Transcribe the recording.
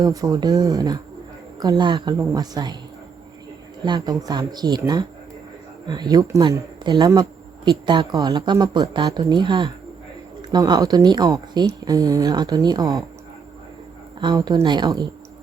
พิ่มโฟลเดอร์นะ ก็ลากเขาลงมาใส่ ลากตรงสามขีดนะ ยุบมัน เสร็จแล้วมาปิดตาก่อนแล้วก็มาเปิดตาตัวนี้ค่ะ ลองเอาตัวนี้ออกสิ เออเอาตัวนี้ออก เอาตัวไหนออกอีก